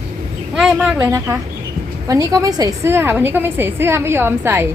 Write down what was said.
ง่ายมากเลยนะคะ วันนี้ก็ไม่ใส่เสื้อ วันนี้ก็ไม่ใส่เสื้อไม่ยอมใส่